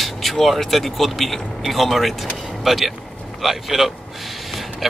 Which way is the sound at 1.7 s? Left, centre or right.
Centre.